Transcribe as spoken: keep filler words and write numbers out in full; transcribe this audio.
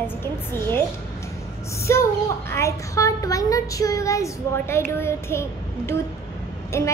As you can see it. So I thought, why not show you guys what I do you think do in my